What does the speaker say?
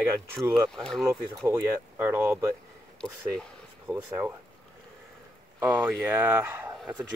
I got a julep. I don't know if these are whole yet or at all, but we'll see. Let's pull this out. Oh yeah, that's a julep.